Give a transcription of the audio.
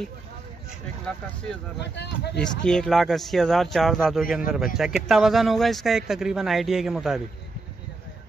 1,80,000। इसकी 1,80,000, 4 दांतों के अंदर बच्चा है। कितना वज़न होगा इसका एक तकरीबन आइडिया के मुताबिक?